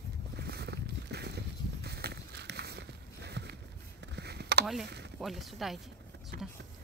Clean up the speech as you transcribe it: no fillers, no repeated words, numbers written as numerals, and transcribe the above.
Оля, Оля, сюда иди, сюда.